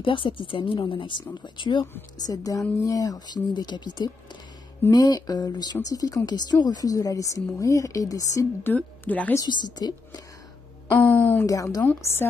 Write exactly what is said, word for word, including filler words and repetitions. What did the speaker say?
Perd sa petite amie lors d'un accident de voiture. Cette dernière finit décapitée, mais euh, le scientifique en question refuse de la laisser mourir et décide de, de la ressusciter en gardant sa